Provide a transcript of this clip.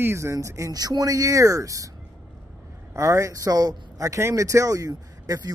Seasons in 20 years. All right, so I came to tell you, if you